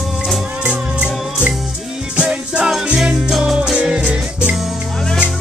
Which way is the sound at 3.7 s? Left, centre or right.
Right.